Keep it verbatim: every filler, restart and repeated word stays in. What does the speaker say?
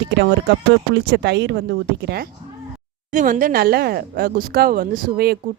ஊற்றிக்கிறேன். ஒரு கப்பு புளிச்ச தயிர் வந்து ஊற்றிக்கிறேன். இது வந்து நல்ல குஸ்காவை வந்து சுவையை கூட்டி.